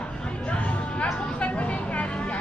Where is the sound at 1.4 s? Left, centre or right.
Left.